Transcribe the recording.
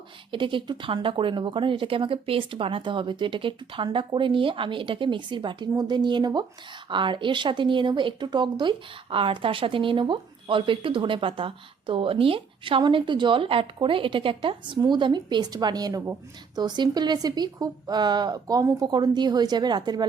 এটাকে একটু ঠান্ডা করে নেবো, কারণ এটাকে আমাকে পেস্ট বানাতে হবে। তো এটাকে একটু ঠান্ডা করে নিয়ে আমি এটাকে মিক্সির বাটির মধ্যে নিয়ে নেব। আর এর সাথে নিয়ে নেবো একটু টক দই, আর তার সাথে নিয়ে নেবো অল্প একটু ধনে পাতা। তো নিয়ে সামান্য একটু জল অ্যাড করে এটাকে একটা স্মুথ আমি পেস্ট বানিয়ে নেবো। তো সিম্পল রেসিপি, খুব কম উপকরণ দিয়ে হয়ে যাবে রাতের বেলা।